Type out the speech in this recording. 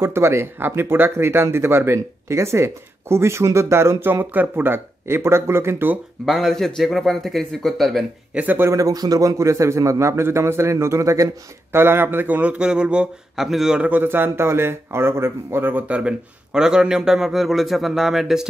করতে পারে, আপনি প্রোডাক্ট রিটার্ন দিতে পারবেন, ঠিক আছে? খুবই সুন্দর, দারুণ, চমৎকার প্রোডাক্ট। এই প্রোডাক্টগুলো কিন্তু বাংলাদেশের যে কোনো প্রান্ত থেকে রিসিভ করতে পারবেন এসএ পরিবহন এবং সুন্দরবন কুরিয়ার সার্ভিসের মাধ্যমে। আপনি যদি আমাদের চ্যানেলে নতুন থাকেন তাহলে আমি আপনাদেরকে অনুরোধ করে বলবো, আপনি যদি অর্ডার করতে চান তাহলে অর্ডার করতে পারবেন। অর্ডার করার নিয়মটা আমি আপনাদের বলেছি, আপনার নাম, অ্যাড্রেস,